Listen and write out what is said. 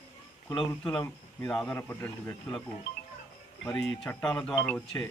కుల వృత్తుల మీద ఆధారపడినటువంటి వ్యక్తులకు మరి ఈ చట్టాల ద్వారా వచ్చే.